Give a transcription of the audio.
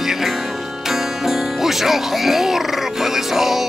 Усё хмур был и.